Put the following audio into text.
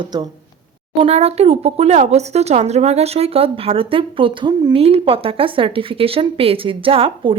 কোনারকের উপকূলে অবস্থিত চন্দ্রভাগা সৈকত ভারতের প্রথম নীল পতাকা সার্টিফিকেশন পেয়েছে, যা।